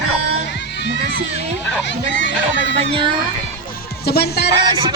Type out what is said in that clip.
Terima kasih. Terima kasih banyak-banyak. Sementara.